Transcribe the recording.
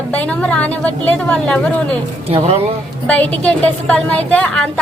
అబ్బాయినమ్మ రానివ్వట్లేదు వాళ్ళు ఎవరూని. బయటికి గెంటేసి అయితే అంత.